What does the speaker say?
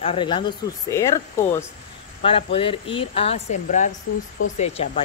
Arreglando sus cercos para poder ir a sembrar sus cosechas.